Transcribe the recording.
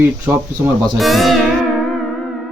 সব কিছু আমার বাসায়।